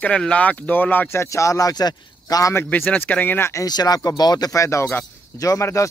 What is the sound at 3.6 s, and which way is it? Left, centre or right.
Speech, left.